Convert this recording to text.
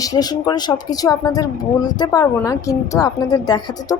বিশ্লেষণ করে সব কিছু আপনাদের বলতে পারবো না, কিন্তু আপনাদের দেখাতে তো।